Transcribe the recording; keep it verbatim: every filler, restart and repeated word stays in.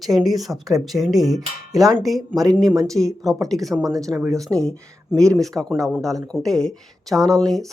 చేయండి, సబ్స్క్రైబ్ చేయండి. ఇలాంటి మరిన్ని మంచి ప్రాపర్టీకి సంబంధించిన వీడియోస్ని మీరు మిస్ కాకుండా ఉండాలనుకుంటే ఛానల్ని.